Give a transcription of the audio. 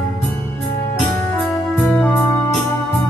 (no speech)